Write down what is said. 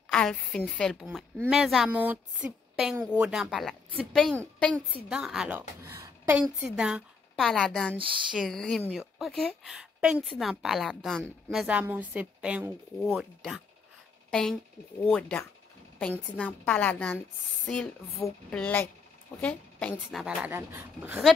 Al fin fè l pou mwen. Mes amours, ti peng gwo dan pa la. Ti peng, peng ti dan alò. Peng ti dan pa ladan cheri m yo. Ok? Peng ti dan pa ladan. Mes amours, se peng gwo dan. Peng gwo dan. Peng ti dan pa ladan, silvouplè. Ok? Peng ti dan pa ladan.